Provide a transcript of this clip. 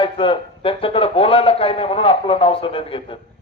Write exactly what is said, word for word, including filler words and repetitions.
त्यांच्याकडे बोलायला काही नाही म्हणून आपलं नाव समेत घेतात.